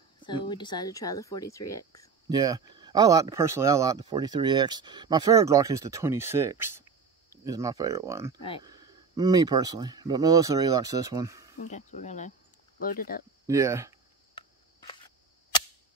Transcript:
So we decided to try the 43X. Yeah. Personally, I like the 43X. My favorite Glock is the 26. Is my favorite one. Right. Me personally. But Melissa really likes this one. Okay, so we're going to load it up. Yeah.